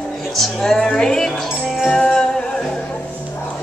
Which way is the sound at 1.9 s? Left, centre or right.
Centre.